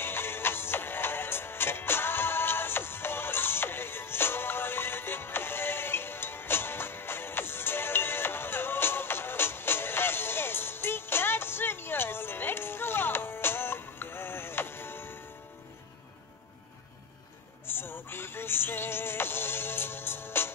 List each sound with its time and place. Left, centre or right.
0.0 s music: left
17.6 s synthetic singing: left